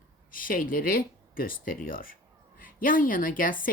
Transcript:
Şeyleri gösteriyor. Yan yana gelsek.